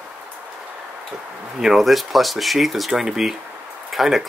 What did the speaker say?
You know, this plus the sheath is going to be kind of